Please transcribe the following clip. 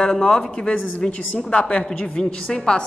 09, que vezes 25 dá perto de 20, sem